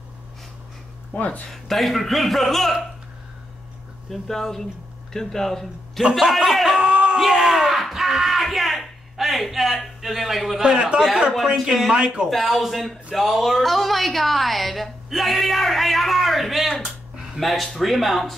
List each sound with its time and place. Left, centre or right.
1.1 s speech: left
1.5 s speech: centre
4.1 s speech: centre
6.3 s a sound: centre
6.8 s a sound: right
7.2 s yell: centre
7.9 s music: centre
8.4 s a sound: centre
10.6 s a man's voice: right
12.3 s speech: centre
16.8 s a sound: centre
17.4 s speech: centre